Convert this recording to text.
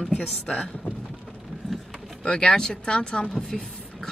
Sunkiss'te. Böyle gerçekten tam hafif.